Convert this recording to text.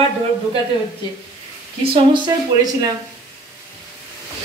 ঢোকাতে হচ্ছে। কি সমস্যায় পড়েছিলাম।